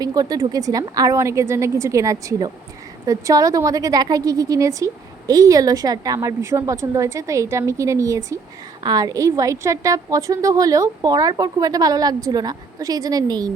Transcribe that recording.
করতে ঢুকেছিলাম, আরও অনেকের জন্য কিছু কেনার ছিল। তো চলো তোমাদেরকে দেখাই কী কী কিনেছি। এই ইয়েলো শার্টটা আমার ভীষণ পছন্দ হয়েছে, তো এইটা আমি কিনে নিয়েছি। আর এই হোয়াইট শার্টটা পছন্দ হলেও পরার পর খুব একটা ভালো লাগছিল না, তো সেই জন্য নেই।